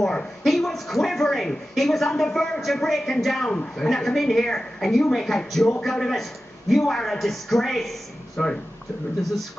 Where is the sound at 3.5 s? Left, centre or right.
Centre.